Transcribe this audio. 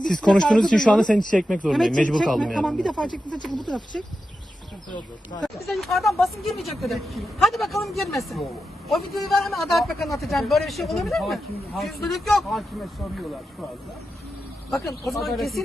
Siz konuştuğunuz için şu anda seni çekmek zorundayım. Mecbur Mehmetciğim çekme. kaldım yani. Tamam, bir defa çektiyse çek, bu tarafı çek. Bize yukarıdan basın girmeyecek dedi. Hadi bakalım girmesin. O videoyu ver, hemen Adalet Bakanı'na atacağım. Böyle bir şey olabilir mi? Yüzlülük yok. Hakime soruyorlar şu anda. Bakın o zaman kesin.